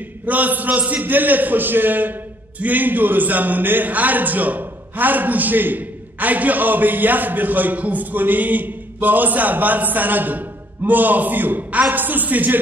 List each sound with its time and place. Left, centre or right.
0.2 s a man's voice: right